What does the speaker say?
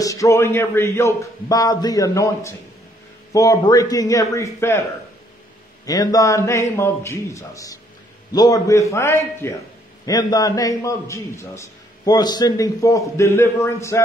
Destroying every yoke by the anointing, for breaking every fetter in the name of Jesus. Lord, we thank you in the name of Jesus for sending forth deliverance.